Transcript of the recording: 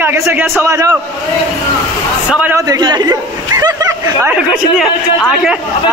आगे से गया, सब आ जाओ, सब आ जाओ, देखी जाएगी। अरे कुछ नहीं है आगे।